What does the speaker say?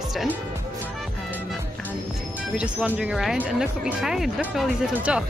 And we're just wandering around and look what we found. Look at all these little ducks.